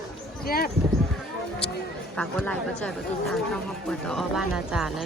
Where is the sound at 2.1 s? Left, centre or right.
Centre.